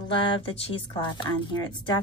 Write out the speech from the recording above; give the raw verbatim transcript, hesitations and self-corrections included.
Love the cheesecloth on here. It's definitely